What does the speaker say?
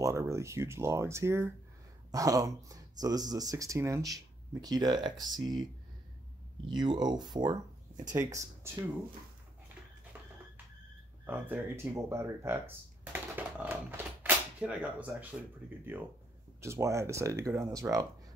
A lot of really huge logs here. So this is a 16-inch Makita XC-U04. It takes two of their 18-volt battery packs. The kit I got was actually a pretty good deal, which is why I decided to go down this route.